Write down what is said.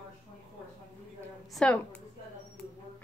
So.